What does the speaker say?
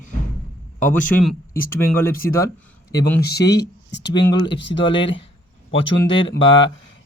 অবশ্যই ইস্টবেঙ্গল এফসি দল। এবং সেই ইস্টবেঙ্গল এফসি দলের পছন্দের বা